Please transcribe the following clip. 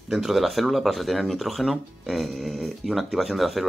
Dentro de la célula para retener nitrógeno y una activación de la célula.